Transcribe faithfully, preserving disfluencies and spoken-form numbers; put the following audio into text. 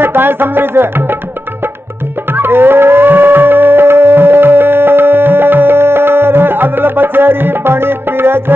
काई समझ रही छे? ए रे अदल बचेरी बणी पीरे छे।